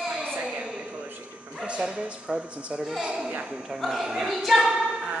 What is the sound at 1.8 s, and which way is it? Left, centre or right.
Speech, centre.